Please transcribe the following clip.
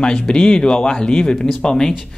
Mais brilho, ao ar livre principalmente.